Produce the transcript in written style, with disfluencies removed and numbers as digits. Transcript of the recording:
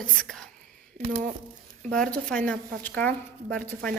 No, bardzo fajna paczka, bardzo fajna.